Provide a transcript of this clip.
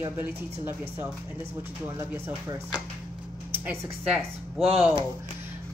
Your ability to love yourself. And this is what you're doing. Love yourself first. And success. Whoa.